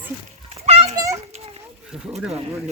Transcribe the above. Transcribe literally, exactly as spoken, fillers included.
ওরে বাবা।